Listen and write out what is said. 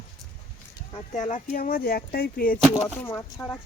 আর tilapia মাছ একটাই পেয়েছি, অত মাছ ছাড়া।